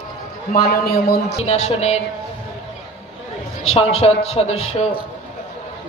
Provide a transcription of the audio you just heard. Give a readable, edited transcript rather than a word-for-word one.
মাননীয় মন্ত্রী আসনের সংসদ সদস্য।